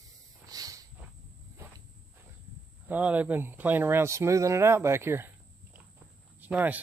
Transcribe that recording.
Oh, they've been playing around smoothing it out back here. It's nice.